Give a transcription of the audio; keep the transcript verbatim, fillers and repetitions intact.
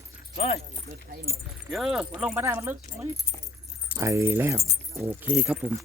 เฮ้ย เยอะมันลงมาได้มันลึก ไปแล้ว โอเคครับผม